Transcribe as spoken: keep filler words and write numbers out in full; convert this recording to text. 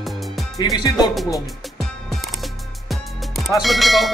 PVC दो टुकड़ों में। पास में से दिखाओ।